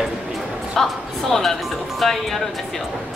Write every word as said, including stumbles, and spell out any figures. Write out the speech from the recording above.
あ、そうなんですよ。オフ会やるんですよ。